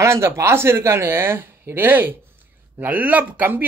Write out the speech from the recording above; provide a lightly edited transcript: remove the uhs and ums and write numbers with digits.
ஆனால் இந்த பாசு இருக்கான்னு டேய் நல்லா கம்பி.